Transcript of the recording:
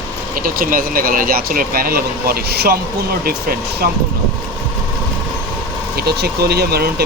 এটা হচ্ছে magenta colour, এই যে আঁচলের প্যানেল এবং বডি সম্পূর্ণ ডিফারেন্ট, সম্পূর্ণ। এটা হচ্ছে কলিজা মেরুন।